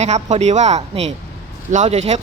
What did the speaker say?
ครับ พอดีว่านี่ เราจะใช้